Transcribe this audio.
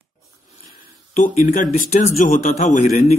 तो इनका डिस्टेंस जो होता था वही रेंज।